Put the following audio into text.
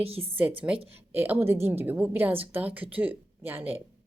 Hissetmek. Ama dediğim gibi bu birazcık daha kötü yani.